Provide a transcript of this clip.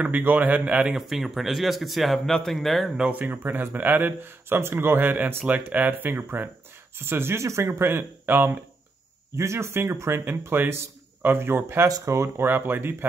Going to be going ahead and adding a fingerprint. As you guys can see, I have nothing there. No fingerprint has been added. So I'm just going to go ahead and select add fingerprint. So it says use your fingerprint in place of your passcode or Apple ID.